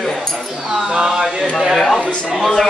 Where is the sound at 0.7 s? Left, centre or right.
Centre.